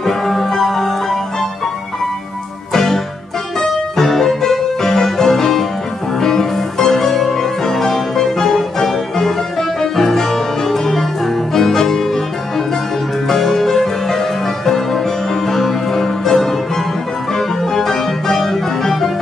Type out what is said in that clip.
(no speech)